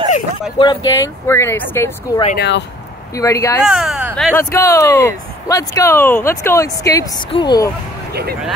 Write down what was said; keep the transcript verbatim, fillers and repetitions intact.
What up, gang? We're gonna escape school right now. You ready, guys? Yeah. Let's, Let's go! Let's go! Let's go escape school.